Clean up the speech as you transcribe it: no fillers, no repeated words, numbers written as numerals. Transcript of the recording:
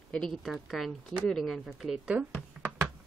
Jadi kita akan kira dengan kalkulator.